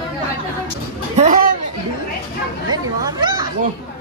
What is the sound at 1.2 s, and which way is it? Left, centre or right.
Speech, right.